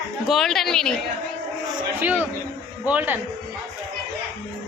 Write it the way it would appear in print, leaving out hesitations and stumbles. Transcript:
Golden മീന്, golden.